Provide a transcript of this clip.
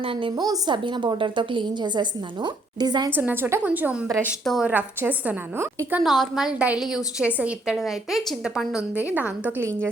నన్నేమో Sabina పౌడర్తో clean చేసేస్తున్నాను. Designs ఉన్న చోట కొంచెం బ్రష్తో రఫ్ చేస్తున్నాను. ఇక normal daily use చేసే ఇత్తడి అయితే చింతపండు ఉంది, దాంతో క్లీన్.